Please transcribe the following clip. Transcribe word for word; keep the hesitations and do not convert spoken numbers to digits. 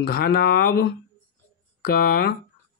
घनाभ का।